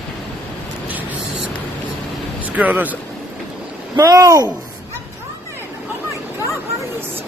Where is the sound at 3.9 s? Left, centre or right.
Right.